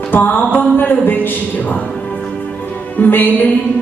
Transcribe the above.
പാപങ്ങൾ ഉപേക്ഷിക്കുവാൻ, മേലിൽ.